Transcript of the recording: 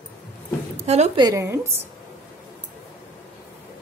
Hello parents.